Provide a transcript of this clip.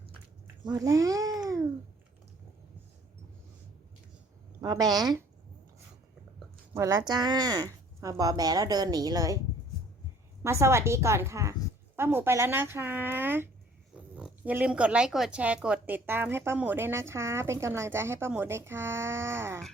หมดแล้ว บอแบ หมดแล้วจ้า มาบอแบแล้วเดินหนีเลย มาสวัสดีก่อนค่ะป้าหมูไปแล้วนะคะ อย่าลืมกดไลค์กดแชร์กดติดตามให้ป้าหมูด้วยนะคะ เป็นกำลังใจให้ป้าหมูด้วยค่ะ